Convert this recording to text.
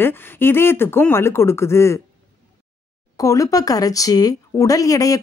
இதயத்துக்கும் வலு கொடுக்குது. கொழுப்பை கரைச்சி உடல் எடையை.